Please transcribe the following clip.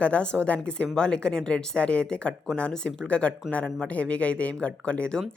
కదా! సో, దానికి సింబాలిక్గా నేను రెడ్ శారీ అయితే కట్టుకున్నాను. సింపుల్గా కట్టుకున్నాననమాట. హెవీగా అయితే ఏం కట్టుకోలేదు.